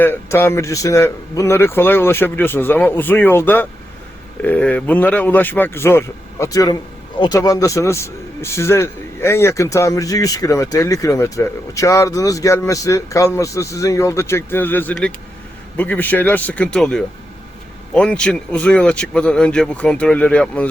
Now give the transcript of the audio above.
Tamircisine bunları kolay ulaşabiliyorsunuz ama uzun yolda bunlara ulaşmak zor. Atıyorum otobandasınız, size en yakın tamirci 100 kilometre, 50 kilometre. Çağırdığınız gelmesi, kalması, sizin yolda çektiğiniz rezillik, bu gibi şeyler sıkıntı oluyor. Onun için uzun yola çıkmadan önce bu kontrolleri yapmanız.